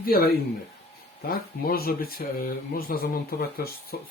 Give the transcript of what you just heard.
Wiele innych. Tak? Można zamontować też.